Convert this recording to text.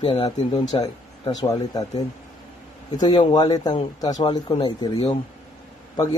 Natin doon sa Trust Wallet natin. Ito yung wallet ng Trust Wallet ko na Ethereum. Pag